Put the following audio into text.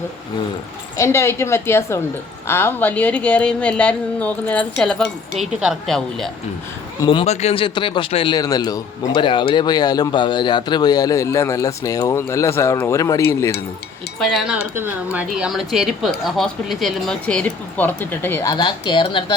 എന്റെ വെയിറ്റും വ്യത്യാസമുണ്ട്. ആ വലിയൊരു കയറി നിന്ന് എല്ലാവരും നിന്ന് നോക്കുന്നതിനകത്ത് ചിലപ്പം വെയിറ്റ് കറക്റ്റ് ആവില്ല. മുമ്പൊക്കെ വെച്ചാൽ ഇത്രയും പ്രശ്നമില്ലായിരുന്നല്ലോ. മുമ്പ് രാവിലെ പോയാലും രാത്രി പോയാലും എല്ലാം നല്ല സ്നേഹവും നല്ല സഹകരണവും, ഒരു മടിയില്ലായിരുന്നു. ഇപ്പോഴാണ് അവർക്ക് മടി. നമ്മൾ ചെരുപ്പ് ഹോസ്പിറ്റലിൽ ചെല്ലുമ്പോൾ ചെരുപ്പ് പുറത്തിട്ടിട്ട് അതാ കയറുന്നിടത്ത്.